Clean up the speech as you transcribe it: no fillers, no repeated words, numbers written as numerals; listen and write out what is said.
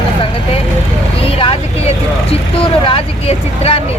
సంగతే. ఈ రాజకీయ చిత్తూరు రాజకీయ చిత్రాన్ని.